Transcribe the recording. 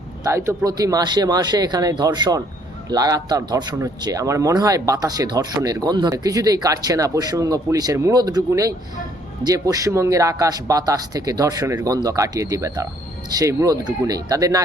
তাই তো প্রতি মাসে মাসে এখানে ধর্ষণ, লাগাতার ধর্ষণ হচ্ছে। আমার মনে হয় বাতাসে ধর্ষণের গন্ধ কিছুতেই কাটছে না। পশ্চিমবঙ্গ পুলিশের মূলদটুকু নেই যে পশ্চিমবঙ্গের আকাশ বাতাস থেকে ধর্ষণের গন্ধ কাটিয়ে দিবে তারা, সেই মূলদটুকু নেই তাদের। না।